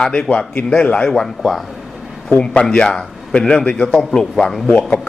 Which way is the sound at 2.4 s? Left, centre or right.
Centre.